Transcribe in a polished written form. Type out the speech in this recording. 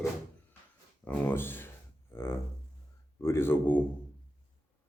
Ось. Вирізав був.